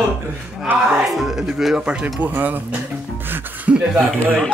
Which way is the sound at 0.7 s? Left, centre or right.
Right.